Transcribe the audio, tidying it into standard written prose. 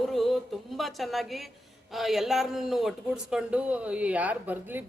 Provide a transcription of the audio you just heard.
ಅವರು ತುಂಬ ಚೆನ್ನಾಗಿ ಎಲ್ಲರನ್ನೂ ಒಟ್ಟುಗೂಡಿಸ್ಕೊಂಡು ಯಾರು ಬರಲಿ.